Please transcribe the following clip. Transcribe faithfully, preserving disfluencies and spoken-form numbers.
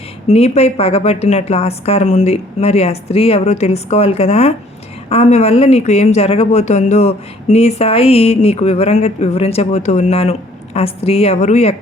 నీపై పగబట్టినట్లు ఆస్కారం ఉంది. మరి ఆ స్త్రీ ఎవరో తెలుసుకోవాలి కదా. ఆమె వల్ల నీకు ఏం జరగబోతోందో నీ సాయి నీకు వివరంగా వివరించబోతూ ఉన్నాను. ఆ స్త్రీ ఎవరు?